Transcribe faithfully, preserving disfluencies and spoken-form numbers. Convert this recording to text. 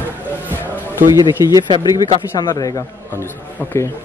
तो ये देखिए, ये फैब्रिक भी काफ़ी शानदार रहेगा। हाँ जी सर। ओके।